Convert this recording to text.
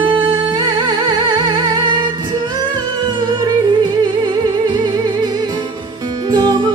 드리리. 너무.